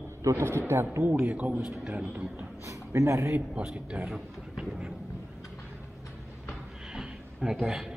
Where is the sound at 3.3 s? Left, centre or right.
Centre.